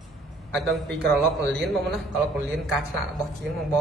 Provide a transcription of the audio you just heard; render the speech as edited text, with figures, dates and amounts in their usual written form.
ឲ្យដឹងពីក្រឡុកលៀនបងណាក្រឡុកលៀនការឆ្លាក់របស់ជាងបង។